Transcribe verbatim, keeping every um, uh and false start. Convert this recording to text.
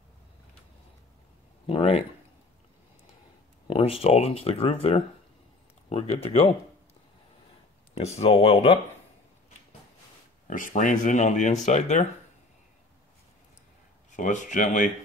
All right, we're installed into the groove there. We're good to go. This is all oiled up. There's springs in on the inside there. So let's gently